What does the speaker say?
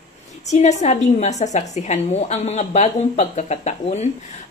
Sinasabing masasaksihan mo ang mga bagong pagkakataon.